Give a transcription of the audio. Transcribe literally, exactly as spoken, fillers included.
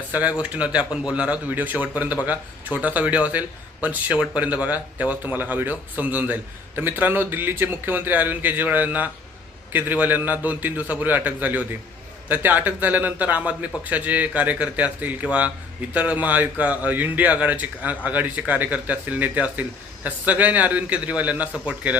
सगळ्या गोष्टींवरती आपण बोलणार आहोत. व्हिडिओ शेवटपर्यंत बघा. छोटासा व्हिडिओ असेल पण शेवटपर्यंत बघा, तेव्हाच तुम्हाला हा व्हिडिओ समजून जाईल. तर मित्रांनो, दिल्लीचे मुख्यमंत्री अरविंद केजरीवाल यांना केजरीवाल यांना दोन तीन दिवसापूर्वी अटक झाली होती. तर त्या अटक झाल्यानंतर आम आदमी पक्षाचे कार्यकर्ते असतील किंवा इतर महाविका इंडिया आघाडीचे आघाडीचे कार्यकर्ते असतील, नेते असतील, ह्या सगळ्यांनी अरविंद केजरीवाल यांना सपोर्ट केला.